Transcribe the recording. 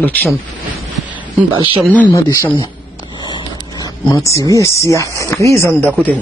Lòt chanm. M ba l chanm nan, l mande chanm nan. Manti wi, isi a friz anndan kote.